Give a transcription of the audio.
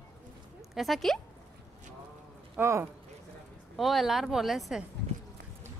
¿Es aquí? Oh. Oh, el árbol ese.